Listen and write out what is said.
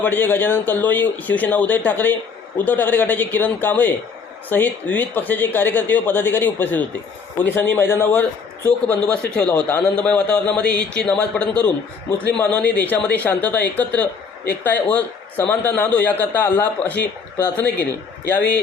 पार्टीचे गजानन कल्लोळी, शिवसेना उदय ठाकरे, उद्धव ठाकरे गटाचे किरण कांबळे सहित विविध पक्षाचे कार्यकर्ते व पदाधिकारी उपस्थित होते. पोलिसांनी मैदानावर चोख बंदोबस्त ठेवला होता. आनंदमय वातावरणामध्ये ईदची नमाज पठण करून मुस्लिम बांधवांनी देशामध्ये शांतता, एकता व समानता नांदो याकरता अल्लाह अशी प्रार्थना केली. यावेळी.